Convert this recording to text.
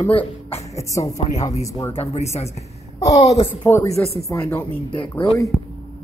Remember, it's so funny how these work. Everybody says, oh, the support resistance line don't mean dick. Really?